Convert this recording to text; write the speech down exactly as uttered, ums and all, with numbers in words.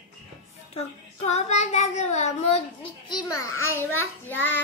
チョコバナナはもう一枚ありますよ。